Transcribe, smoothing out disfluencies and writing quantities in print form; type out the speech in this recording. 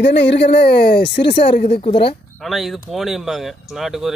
இது என்ன இருக்கிறதுலே சிறுசாக இருக்குது குதிரை? ஆனால் இது போனிம்பாங்க, நாட்டு குதிரை.